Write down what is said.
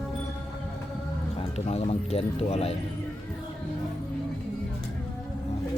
ควาญตัวน้อยกำลังเขียนตัวอะไร